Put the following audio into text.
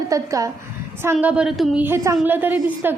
करतात का? सांगा बरं तुम्ही, हे चांगलं तरी दिसतं?